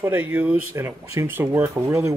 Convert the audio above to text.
What I use, and it seems to work really